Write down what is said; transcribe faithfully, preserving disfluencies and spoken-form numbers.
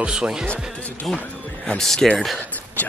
Swing. I'm scared.